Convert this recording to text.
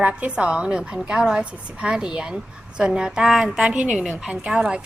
รับที่ 2 1,945 เหรียญ ส่วนแนวต้าน ต้านที่ 1